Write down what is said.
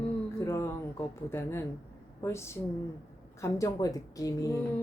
그런 것보다는 훨씬 감정과 느낌이.